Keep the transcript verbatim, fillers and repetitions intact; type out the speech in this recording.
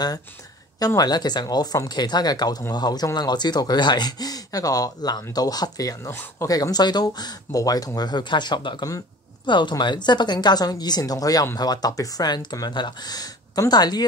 咧？因為咧，其實我 from 其他嘅舊同學口中咧，我知道佢係一個藍到黑嘅人咯。OK，咁所以都無謂同佢去 catch up 啦。咁不過同埋即係畢竟加上以前同佢又唔係話特別 friend 咁樣係啦。咁但係呢一